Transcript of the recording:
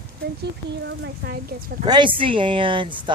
Then she peed on my side, guess what? Gracie Ann, stop.